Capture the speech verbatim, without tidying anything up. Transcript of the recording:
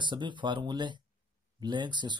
सभी फार्मूले ब्लैंक से।